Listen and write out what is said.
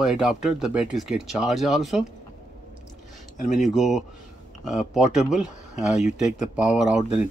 Adapter, the batteries get charged also, and when you go portable, you take the power out, then it